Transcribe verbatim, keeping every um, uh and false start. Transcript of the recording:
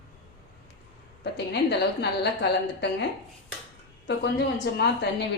பார்த்திங்கன்னா இந்த அளவுக்கு நல்லா கலந்துட்டேங்க. இப்போ கொஞ்சம் கொஞ்சமாக தண்ணி.